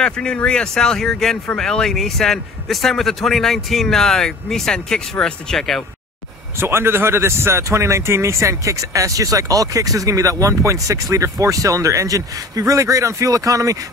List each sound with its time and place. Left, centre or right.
0.0 s a man's voice: centre
6.6 s speech: right